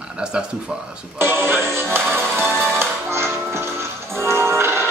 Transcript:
That's too far. That's too far.